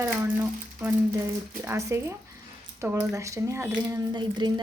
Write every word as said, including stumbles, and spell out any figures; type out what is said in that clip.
ಅನ್ನೋ ಒಂದು ಆಸೆಗೆ ತೊಗೊಳೋದು ಅಷ್ಟೇ. ಅದರಿಂದ ಇದರಿಂದ.